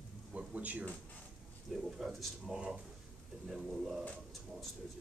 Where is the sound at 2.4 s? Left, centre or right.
Centre.